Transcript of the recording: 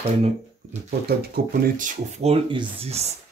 Final important component of all is this.